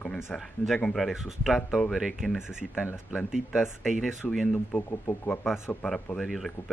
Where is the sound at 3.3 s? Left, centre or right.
Centre.